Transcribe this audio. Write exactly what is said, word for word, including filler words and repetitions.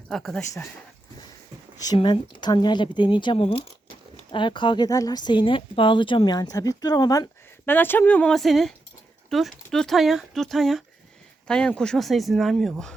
Arkadaşlar, şimdi ben Tanya ile bir deneyeceğim onu. Eğer kavga ederlerse yine bağlayacağım yani tabii. Dur ama ben ben açamıyorum ama seni. Dur, dur Tanya, dur Tanya. Tanya'nın koşmasına izin vermiyor bu.